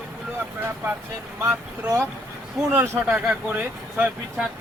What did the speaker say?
আপনারা পাচ্ছেন মাত্র 1500 টাকা করে, 6 ফিট 7।